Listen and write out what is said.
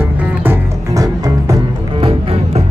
(no speech)